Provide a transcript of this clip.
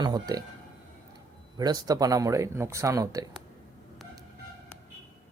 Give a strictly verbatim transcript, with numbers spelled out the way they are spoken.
होते. भिडस्तपणामुळे नुकसान होते.